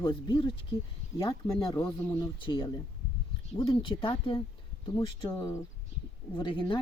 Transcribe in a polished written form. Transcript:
Збірочки "Як мене розуму навчили". Будемо читати, тому що в оригіналі.